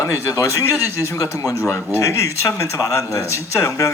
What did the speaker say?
나는 이제 너의 숨겨진 진심 같은 건 줄 알고. 되게 유치한 멘트 많았는데 네. 진짜 영배.